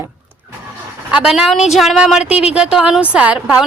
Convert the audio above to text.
આ બનાવની જાણવા મળતી વિગતો અનુસાર.